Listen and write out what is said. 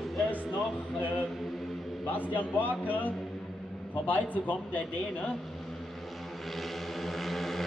Es noch Bastian Borke vorbeizukommen, der Däne.